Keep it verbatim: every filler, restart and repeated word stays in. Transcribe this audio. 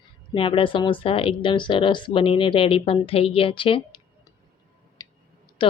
અને આપણા સમોસા એકદમ સરસ બનીને રેડી પણ થઈ ગયા છે. તો.